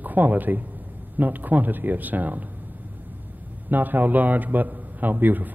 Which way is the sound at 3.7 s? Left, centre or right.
Right.